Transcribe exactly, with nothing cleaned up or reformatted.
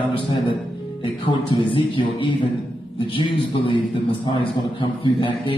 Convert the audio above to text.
Understand that according to Ezekiel, even the Jews believe the Messiah is going to come through that gate.